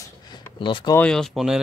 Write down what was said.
Los collos, poner.